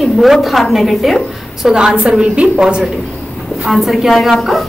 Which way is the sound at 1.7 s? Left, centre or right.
Centre.